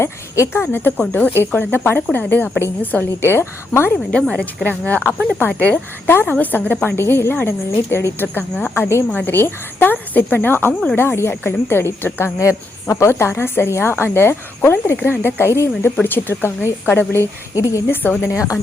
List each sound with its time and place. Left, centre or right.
0.0 s speech: left
0.9 s speech: left
1.3 s a woman's voice: left
4.1 s speech: centre
6.1 s a woman's voice: left
12.4 s a woman's voice: left
17.5 s a woman's voice: left
17.9 s speech: left
18.3 s a woman's voice: left